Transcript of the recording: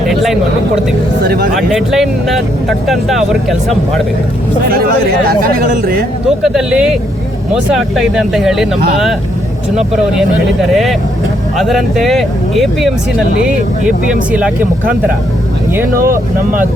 Deadline ಅನ್ನು ಕೊಡ್ತೀವಿ. ಆ ಡೆಡ್ಲೈನ್ ತಕ್ಕಂತ ಅವರು ಕೆಲಸ ಮಾಡಬೇಕು. ಸರ್, ಇವಾಗ ರೀ ಕಾರ್ಖಾನೆಗಳಲ್ರಿ. ತೂಕದಲ್ಲಿ ಮೋಸ ಆಗ್ತಾ ಇದೆ ಅಂತ ಹೇಳಿ ನಮ್ಮ ಚುನ್ನಪ್ಪರವ್ರು ಏನು ಹೇಳಿದ್ದಾರೆ, ಅದರಂತೆ ಎಪಿಎಂಸಿನಲ್ಲಿ ಎಪಿಎಂಸಿ ಇಲಾಖೆ ಮುಖಾಂತರ ಏನು ನಮ್ಮ.